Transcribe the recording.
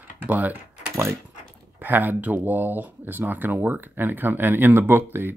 but like pad to wall is not going to work. And in the book they